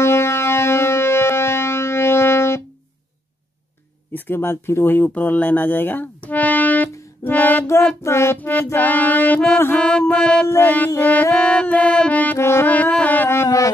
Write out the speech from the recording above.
इसके बाद फिर वही ऊपर वाला लाइन आ जाएगा। लगत कि जान हमर ले।